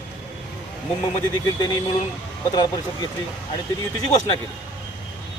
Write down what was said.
मुंबईमध्ये देखील त्यांनी मिळून पत्रकार परिषद घेतली आणि त्यांनी युतीची घोषणा केली.